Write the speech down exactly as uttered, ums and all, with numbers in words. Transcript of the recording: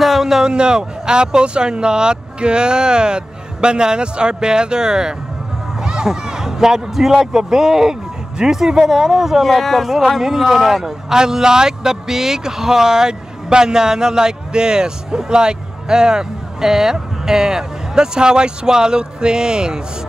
No, no, no. Apples are not good. Bananas are better. Now, do you like the big, juicy bananas or like the little Yes, I mini bananas? like- I like the big, hard banana like this. Like, uh, eh, eh. That's how I swallow things.